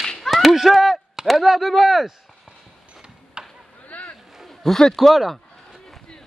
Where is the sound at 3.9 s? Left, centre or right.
Left.